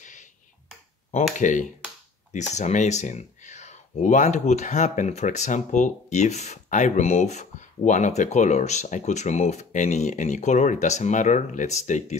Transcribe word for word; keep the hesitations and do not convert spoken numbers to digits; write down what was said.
Okay, this is amazing. What would happen, for example, if I remove one of the colors? I could remove any, any color, it doesn't matter. Let's take this.